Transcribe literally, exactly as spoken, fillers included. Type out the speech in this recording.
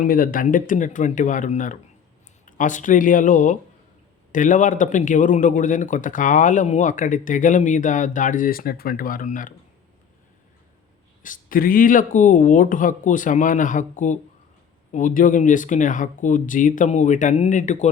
మీద దండెత్తినటువంటి వారు ఉన్నారు. ఆస్ట్రేలియాలో తెల్లవారు తప్ప ఇంకెవరు ఉండకూడదని కొంతకాలము అక్కడి తెగల మీద దాడి చేసినటువంటి వారు ఉన్నారు. స్త్రీలకు ఓటు హక్కు, సమాన హక్కు, ఉద్యోగం చేసుకునే హక్కు, జీతము, వీటన్నిటి.